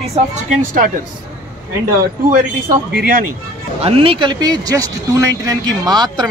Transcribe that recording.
Of chicken starters and 2 varieties of biryani అన్నీ కలిపి just 299కి మాత్రమే.